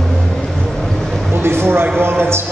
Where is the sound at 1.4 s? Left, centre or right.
Right.